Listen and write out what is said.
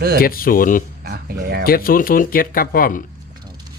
70 อ่ะใหญ่ๆ 7007ครับพร้อม ครับ